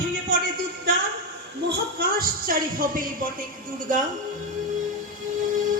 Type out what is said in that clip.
ভেঙে পড়ে দুর্দার, মহাকাশচারী হবে বটেক দুর্গা।